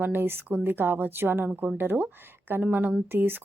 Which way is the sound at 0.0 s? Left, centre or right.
Right.